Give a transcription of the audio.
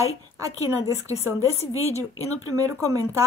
Aqui na descrição desse vídeo e no primeiro comentário.